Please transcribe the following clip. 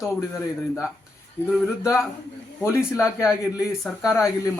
ಹೋಗ್ಬಿಟ್ಟಿದ್ದಾರೆ ಇದರಿಂದ. ಇದ್ರ ವಿರುದ್ಧ ಪೊಲೀಸ್ ಇಲಾಖೆ ಆಗಿರಲಿ, ಸರ್ಕಾರ ಆಗಿರಲಿ.